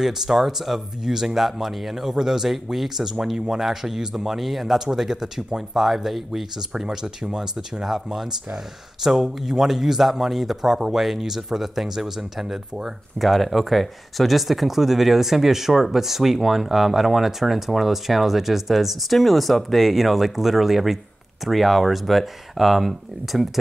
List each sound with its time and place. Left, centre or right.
0.0 s speech: centre
7.8 s speech: centre